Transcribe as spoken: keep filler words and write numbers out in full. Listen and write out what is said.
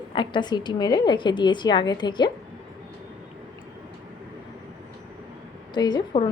একটা সিটি মেরে রেখে দিয়েছি আগে থেকে। তো এই যে ফোড়ন।